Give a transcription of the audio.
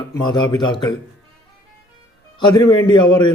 മാതാപിതാക്കൾ. അതിനുവേണ്ടി അവർ